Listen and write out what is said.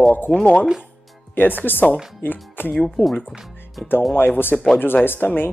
Coloco o nome e a descrição e crio o público. Então aí você pode usar isso também.